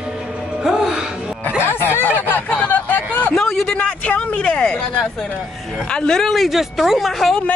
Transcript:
I said I'm not coming up back up. No, you did not tell me that. Did I not say that? Yeah. I literally just threw my whole